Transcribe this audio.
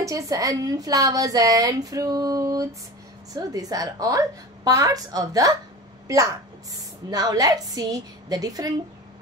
And flowers and fruits. So these are all parts of the plants. Now let's see the different